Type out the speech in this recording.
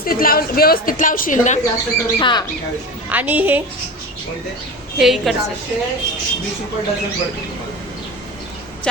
व्यवस्थित लाव, व्यवस्थित लावशील ना? हा, आणि हे? कोणते? हे इकडचे. 420 रुपये डझन पडते तुम्हाला.